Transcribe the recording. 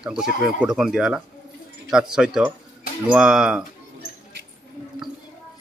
ତାଙ୍କୁ ସେଥିପାଇଁ ଉପଢୌକନ ଦିଆହେଲା। ତା ସହିତ ନୂଆ।